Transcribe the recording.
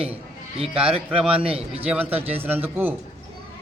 ఈ కార్యక్రమాన్ని విజయవంతం చేసినందుకు.